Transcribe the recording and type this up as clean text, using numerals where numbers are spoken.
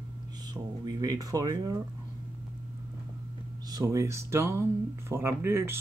So we wait for here. So it's done for updates.